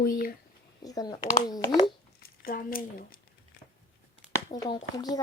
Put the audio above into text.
오이요. 이건 오이. 라메요. 이건 고기가.